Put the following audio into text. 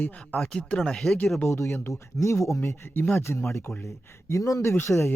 ಆ ಚಿತ್ರಣ ಹೇಗಿರಬಹುದು ಎಂದು ನೀವು ಒಮ್ಮೆ ಇಮ್ಯಾಜಿನ್ ಮಾಡಿಕೊಳ್ಳಿ. ಇನ್ನೊಂದು ವಿಷಯ.